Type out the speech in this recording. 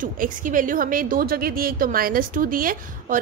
2। X की value हमें दो जगह दी है, एक तो -2 दी है और।